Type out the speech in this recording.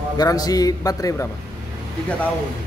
Garansi baterai berapa? 3 tahun.